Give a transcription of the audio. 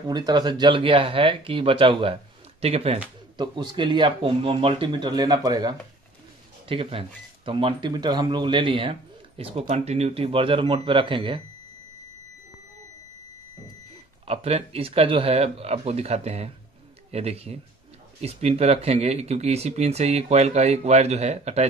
पूरी तरह से जल गया है कि बचा हुआ है। ठीक है फ्रेंड्स, तो उसके लिए आपको मल्टीमीटर लेना पड़ेगा। ठीक है फ्रेंड्स, तो मल्टीमीटर हम लोग ले लिए हैं, इसको continuity Berger mode पे रखेंगे। अब फ्रेंड इसका जो है आपको दिखाते हैं, ये देखिए इस पिन पे रखेंगे क्योंकि इसी पिन से ये कॉइल का एक वायर जो है अटैच।